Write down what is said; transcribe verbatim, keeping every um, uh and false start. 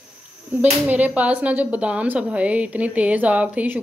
भाई मेरे पास ना जो बादाम सब है, इतनी तेज़ आग थी।